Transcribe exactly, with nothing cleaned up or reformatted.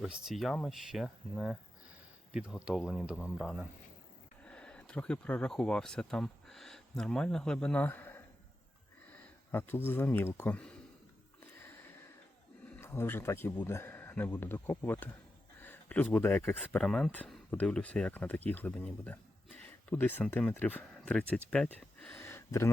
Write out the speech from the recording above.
Ось ці ями ще не підготовлені до мембрани. Трохи прорахувався, там нормальна глибина, а тут замілко. Але вже так і буде, не буду докопувати. Плюс буде як експеримент, подивлюся, як на такій глибині буде. Тут десь сантиметрів тридцять п'ять.